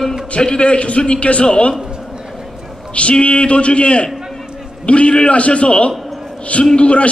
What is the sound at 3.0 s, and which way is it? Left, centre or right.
A man's voice, left.